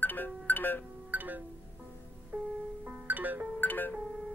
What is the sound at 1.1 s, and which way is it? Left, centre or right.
Music, right.